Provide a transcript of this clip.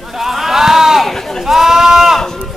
Sam! Sam!